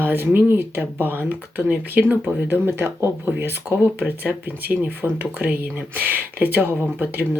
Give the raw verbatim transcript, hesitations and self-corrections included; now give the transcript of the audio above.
Змінюєте банк, то необхідно повідомити обов'язково про це Пенсійний фонд України. Для цього вам потрібно